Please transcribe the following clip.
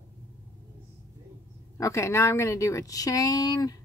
Okay, now I'm going to do a chain.